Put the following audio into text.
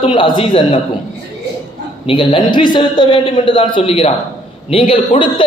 அசீஸ் அன்னக்கும், நீங்கள் நன்றி செலுத்த வேண்டும் என்று தான் சொல்லுகிறான். நீங்கள் கொடுத்த